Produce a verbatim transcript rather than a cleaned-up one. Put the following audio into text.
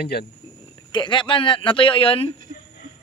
Dyan. Kaya, kaya pa na- natuyo yon.